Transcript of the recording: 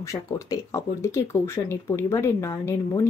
করতে। অপরদিকে কৌশানীর পরিবারের নয়নের মণি।